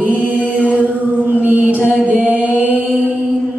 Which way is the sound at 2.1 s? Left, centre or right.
Right.